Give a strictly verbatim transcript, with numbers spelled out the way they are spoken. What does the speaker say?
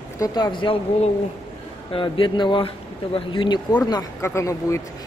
Кто-то взял голову э, бедного этого юникорна, как оно будет.